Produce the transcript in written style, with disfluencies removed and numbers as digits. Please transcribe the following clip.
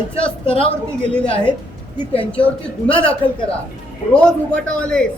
स्तरावरती गेलेले आहेत की त्यांच्यावरती गुन्हा दाखल करा. रोज उबाठावाले.